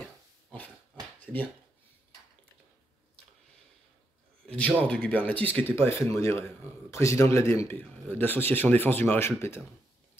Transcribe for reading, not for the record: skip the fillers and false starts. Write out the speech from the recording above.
Enfin, c'est bien. Gérard de Gubernatis, qui n'était pas FN modéré, président de l'ADMP, d'Association Défense du Maréchal Pétain.